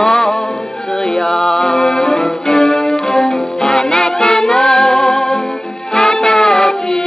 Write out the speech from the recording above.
つよ。あなたの私。